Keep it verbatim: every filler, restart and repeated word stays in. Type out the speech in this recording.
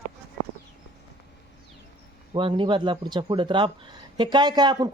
वांगणी बदलापूरच्या पुढं. तर आप हे काय काय आपण.